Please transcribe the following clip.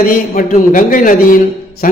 நதி மற்றும் கங்கை நதியின்.